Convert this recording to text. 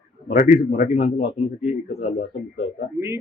मराठी मराठी माणसाला वाचवण्यासाठी एकत्र आलो असा मुद्दा होता. मी.